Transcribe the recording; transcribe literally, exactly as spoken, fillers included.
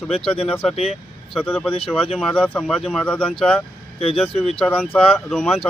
शुभेच्छा देण्यासाठी छत्रपती शिवाजी महाराज, संभाजी महाराजांच्या तेजस्वी विचारांचा रोमांच.